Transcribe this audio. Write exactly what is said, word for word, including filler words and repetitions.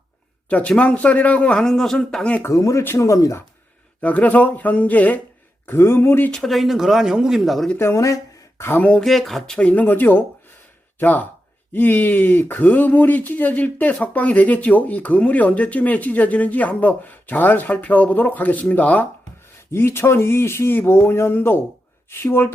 자, 지망살이라고 하는 것은 땅에 그물을 치는 겁니다. 자, 그래서 현재 그물이 쳐져 있는 그러한 형국입니다. 그렇기 때문에 감옥에 갇혀 있는 거지요. 자, 이 그물이 찢어질 때 석방이 되겠지요. 이 그물이 언제쯤에 찢어지는지 한번 잘 살펴보도록 하겠습니다. 이천이십오 년도 시월.